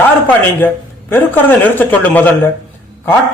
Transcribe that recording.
யாருப்பா நீங்க? பெருக்கிறத நிறுத்த சொல்லு முதல்ல. காட்டு.